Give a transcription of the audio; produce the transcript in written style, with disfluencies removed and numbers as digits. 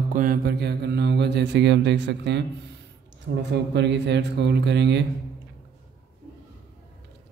आपको यहाँ पर क्या करना होगा, जैसे कि आप देख सकते हैं थोड़ा सा ऊपर की साइड स्क्रॉल करेंगे।